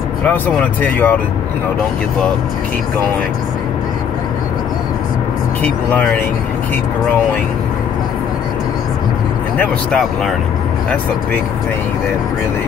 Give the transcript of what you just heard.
But I also want to tell you all to, you know, don't give up. Keep going. Keep learning. Keep growing. And never stop learning. That's a big thing that really